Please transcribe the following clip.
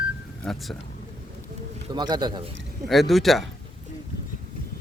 আচ্ছা। তোমাকে দেখাবে। এই দুইটা।